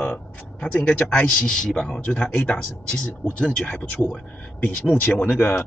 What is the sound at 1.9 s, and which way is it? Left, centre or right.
Speech, left.